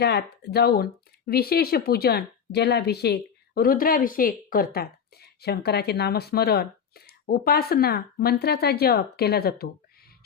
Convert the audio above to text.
जाऊन विशेष पूजन, जलाभिषेक, रुद्राभिषेक करतात. शंकराचे नामस्मरण, उपासना, मंत्राचा जप केला जातो.